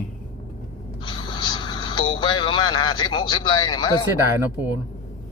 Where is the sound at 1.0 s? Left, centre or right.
Centre.